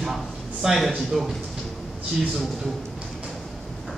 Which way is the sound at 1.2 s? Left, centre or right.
Centre.